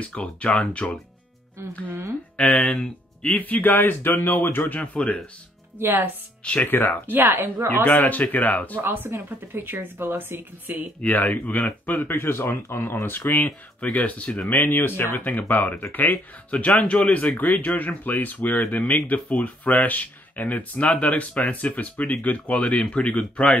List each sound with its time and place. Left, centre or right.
0.0 s speech: left
2.3 s speech: centre
3.3 s speech: left
4.7 s speech: centre
5.8 s speech: right
6.4 s speech: left
7.1 s speech: right
7.7 s speech: left
8.8 s speech: right
11.1 s speech: left